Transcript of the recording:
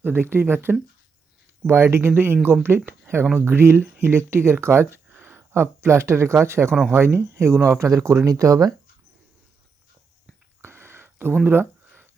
তো দেখতেই পাচ্ছেন বাড়িটি কিন্তু ইনকমপ্লিট, এখনও গ্রিল, ইলেকট্রিকের কাজ আর প্লাস্টারের কাজ এখনও হয়নি, এগুলো আপনাদের করে নিতে হবে। তো বন্ধুরা,